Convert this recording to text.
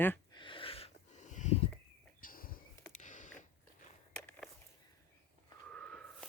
นะ